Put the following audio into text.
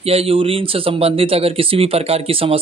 या यूरिन से संबंधित अगर किसी भी प्रकार की समस्या।